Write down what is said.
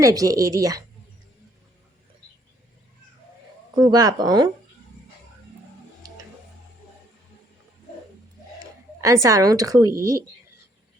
နှာပြင်ဧရိယာကုပပုံအန်စာတုံးတစ်ခု၏